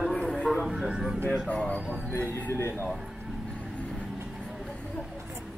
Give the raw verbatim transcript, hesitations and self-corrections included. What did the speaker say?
Сейчас возле этого, возле юбилейного.